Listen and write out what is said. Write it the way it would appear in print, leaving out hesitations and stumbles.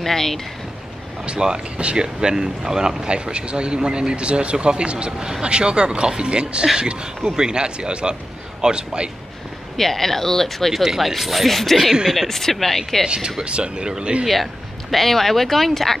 Made. I was like, when I went up to pay for it, she goes, oh, you didn't want any desserts or coffees? And I was like, oh, sure, I'll grab a coffee, thanks. She goes, we'll bring it out to you. I was like, I'll just wait. Yeah, and it literally took like 15 minutes to make it. She took it so literally. Yeah. But anyway, we're going to